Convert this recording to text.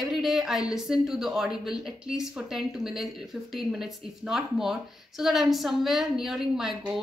Every day I listen to the Audible at least for 10 to 15 minutes, if not more, so that I'm somewhere nearing my goal.